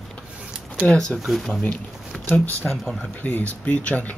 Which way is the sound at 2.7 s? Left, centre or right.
Centre.